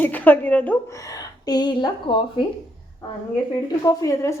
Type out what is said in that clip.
ಬೇಕಾಗಿರೋದು ಟೀ ಇಲ್ಲ ಕಾಫಿ. ನನಗೆ ಫಿಲ್ಟ್ರ್ ಕಾಫಿ ಆದರೆ.